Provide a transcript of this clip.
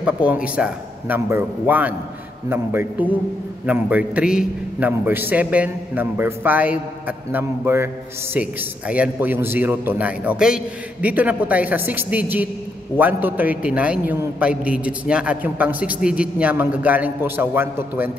Pa po ang isa. Number 1, number 2, number 3, number 7, number 5, at number 6. Ayan po yung 0 to 9. Okay? Dito na po tayo sa 6 digit, 1 to 39, yung 5 digits niya, at yung pang 6 digit niya manggagaling po sa 1 to 20.